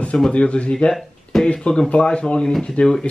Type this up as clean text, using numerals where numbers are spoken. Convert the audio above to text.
Some of the others you get. It is plug and play, so all you need to do is